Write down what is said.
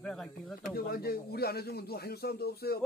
이제 완전 우리 안 해주면 누가 해줄 사람도 없어요.